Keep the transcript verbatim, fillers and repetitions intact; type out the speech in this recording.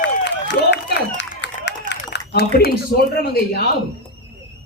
Joker அப்படின்னு சொல்றவங்க யாரு?